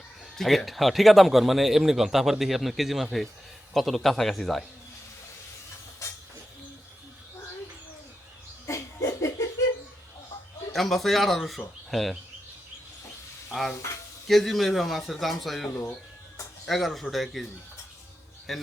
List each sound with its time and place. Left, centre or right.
0.3 s speech: centre
8.6 s a sound: left
10.8 s speech: centre
13.5 s stir: centre
13.7 s speech: left
14.3 s speech: centre
18.5 s speech: centre